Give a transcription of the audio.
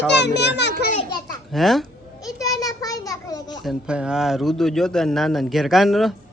ખાવા મળ્યા. હે? હા, રુદુ જોતો નાના ઘેર કાન.